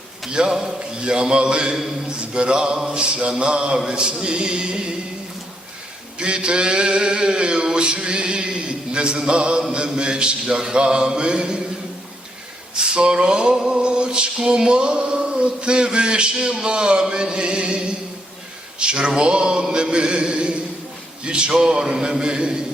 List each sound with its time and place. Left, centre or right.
0.3 s male singing: right
6.1 s male singing: right
12.7 s a sound: right
13.6 s male singing: right